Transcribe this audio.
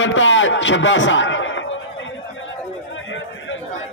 म्हणतात शबास आहे.